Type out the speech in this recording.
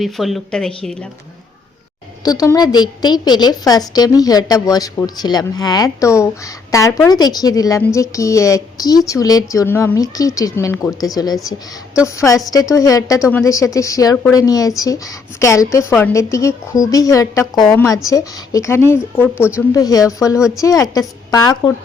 Before লুকটা দেখিয়ে দিলাম। তো তোমরা দেখতেই পেলে ফার্স্টে আমি হেয়ারটা ওয়াশ করছিলাম। হ্যাঁ, তো তারপরে দেখিয়ে দিলাম যে কি কি চুলের জন্য আমি কি ট্রিটমেন্ট করতে চলেছি। তো ফার্স্টে তো হেয়ারটা তোমাদের সাথে শেয়ার করে নিয়েছি। স্ক্যাল্পে ফ্রন্টের দিকে খুবই হেয়ারটা কম আছে, এখানে ওর প্রচণ্ড হেয়ার ফল হচ্ছে। একটা স্পা করতে।